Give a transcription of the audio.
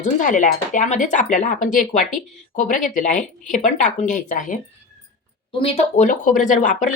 भाजून झालेला आहे. आता त्यामध्येच आपल्याला आपण जे एक वाटी खोबरं घेतलेलं आहे हे पण टाकून घ्यायचं आहे. तुम्ही इथं ओलं खोबरं जर वापरलं.